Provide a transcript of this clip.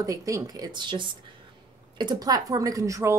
They think. It's a platform to control.